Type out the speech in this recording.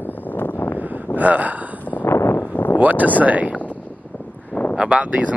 What to say about these